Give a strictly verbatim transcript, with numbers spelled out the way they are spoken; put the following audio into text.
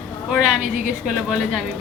পরে আমি জিজ্ঞেস করলে বলে যে আমি।